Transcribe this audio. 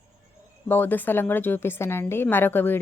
బౌద్ధ స్థలం కూడా చూపిస్తానండి మరొక వీడియో.